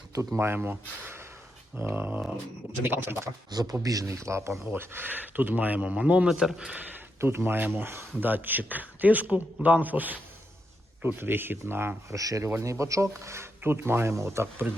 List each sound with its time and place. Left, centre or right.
0.1 s speech: right
0.3 s speech: right
3.5 s speech: right; by 6.7 s centre
7.2 s speech: right
12.1 s speech: right